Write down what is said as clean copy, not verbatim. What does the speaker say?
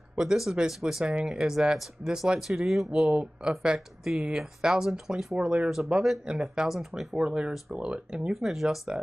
What this is basically saying is that this Light2D will affect the 1024 layers above it and the 1024 layers below it, and you can adjust that.